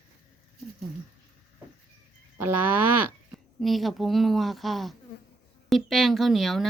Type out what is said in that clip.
ปลาร้านี่ค่ะผงนัวค่ะ นี่แป้งข้าวเหนียวนะ